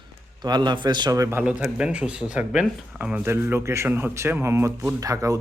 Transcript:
তো আল্লাহ হাফেজ, সবাই ভালো থাকবেন, সুস্থ থাকবেন। আমাদের লোকেশন হচ্ছে মোহাম্মদপুর, ঢাকা।